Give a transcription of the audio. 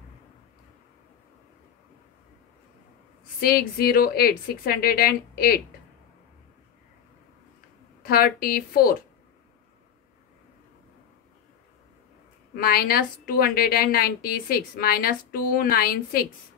608, 608, 34 minus 296, minus 296.